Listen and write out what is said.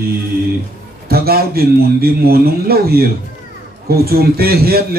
Thagau dinmun di muan um lo hial. Kochuamte het leh